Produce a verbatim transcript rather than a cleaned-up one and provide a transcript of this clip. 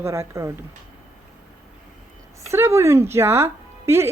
Olarak ördüm. Sıra boyunca bir.